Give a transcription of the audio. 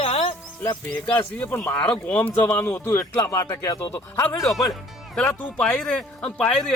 એટલે ભેગા છીએ, પણ મારે ગોમ જવાનું હતું એટલા માટે કહેતો હતો. હા ભાઈ, ભલે પેલા તું પાઈ રે અને પાઈ રે.